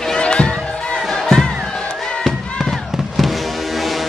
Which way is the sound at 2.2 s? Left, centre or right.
Centre.